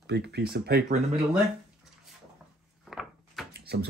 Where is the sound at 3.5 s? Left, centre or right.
Right.